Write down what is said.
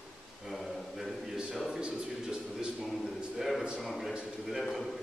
Let it be a selfie, so it's really just for this moment that it's there, but someone drags it to the laptop.